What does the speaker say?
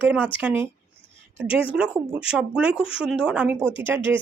মাঝখানে। তো ড্রেসগুলো সবগুলোই খুব সুন্দর। আমি প্রতিটা ড্রেস।